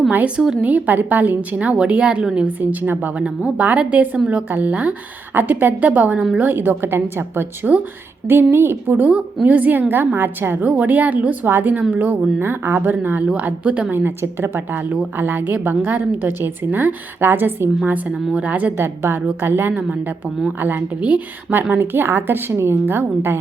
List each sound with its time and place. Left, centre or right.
0.3 s a woman's voice: centre
0.7 s a woman's voice: right
9.0 s a woman's voice: right
10.2 s a woman's voice: right
10.7 s a woman's voice: right
12.4 s a woman's voice: right
13.7 s a woman's voice: centre
13.9 s a woman's voice: right
18.3 s a woman's voice: right
18.8 s a woman's voice: right
21.7 s a woman's voice: right